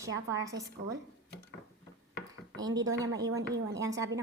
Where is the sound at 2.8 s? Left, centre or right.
Centre.